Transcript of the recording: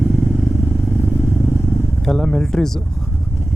ಎಲ್ಲ ಮಿಲ್ಟ್ರೀಸು.